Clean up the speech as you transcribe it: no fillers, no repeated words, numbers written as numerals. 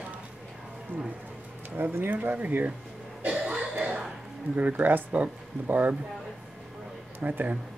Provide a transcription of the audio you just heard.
Alright, so I have the needle driver here. I'm going to grasp the barb right there.